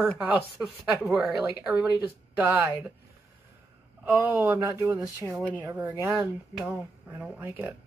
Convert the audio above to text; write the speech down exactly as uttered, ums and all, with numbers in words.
House of February. Like, everybody just died. Oh, I'm not doing this channel any ever again. No, I don't like it.